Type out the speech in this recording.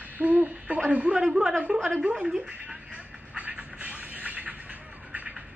Oh, ada guru, ada guru, ada guru, ada guru anjir.